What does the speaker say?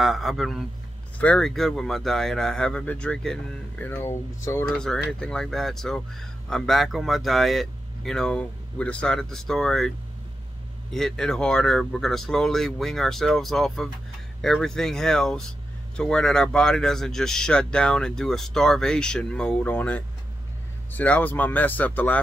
I've been very good with my diet. I haven't been drinking, you know, sodas or anything like that. So I'm back on my diet. You know, we decided to start hitting it harder. We're going to slowly wean ourselves off of everything else to where that our body doesn't just shut down and do a starvation mode on it. See, that was my mess up the last